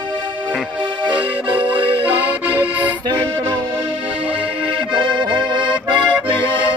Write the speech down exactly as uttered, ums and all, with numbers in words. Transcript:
Im Urlaub gibt's den Grund, da hat er